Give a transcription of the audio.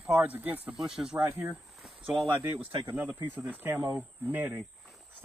Pards against the bushes right here. So all I did was take another piece of this camo netting,